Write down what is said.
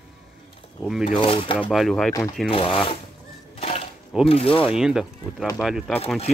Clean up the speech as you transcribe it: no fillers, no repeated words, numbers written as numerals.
Ou melhor, o trabalho vai continuar. Ou melhor ainda, o trabalho tá continuando.